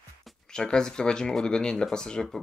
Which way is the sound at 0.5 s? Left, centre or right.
Centre.